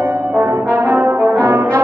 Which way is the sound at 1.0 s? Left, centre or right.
Right.